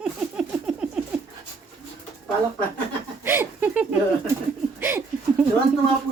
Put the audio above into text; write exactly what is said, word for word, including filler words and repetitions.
Palakpak. Tuwan-tuwa po.